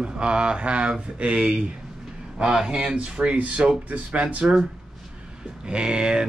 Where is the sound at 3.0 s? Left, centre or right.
Right.